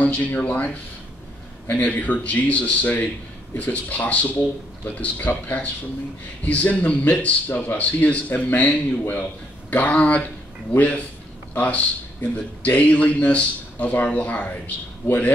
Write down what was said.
In your life? And have you heard Jesus say, if it's possible, let this cup pass from me? He's in the midst of us. He is Emmanuel, God with us in the dailiness of our lives. Whatever.